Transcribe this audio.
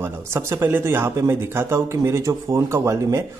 वाला हूँ। सबसे पहले तो यहाँ पे मैं दिखाता हूँ कि मेरे जो फोन का वॉल्यूम है।